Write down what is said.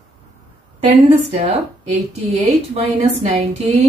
10th step, 88 minus 19.